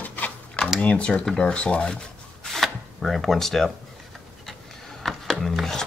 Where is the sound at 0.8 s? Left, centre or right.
Left.